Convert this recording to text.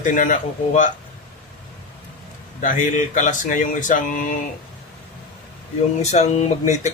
Na nakukuha dahil kalas nga yung isang magnetic.